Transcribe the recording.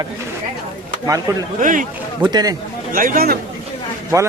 माल कुठला? भुत्याने. बोला.